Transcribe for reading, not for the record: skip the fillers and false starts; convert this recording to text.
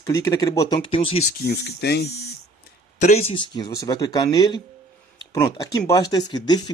Clique naquele botão que tem os risquinhos, que tem três risquinhos. Você vai clicar nele. Pronto, aqui embaixo está escrito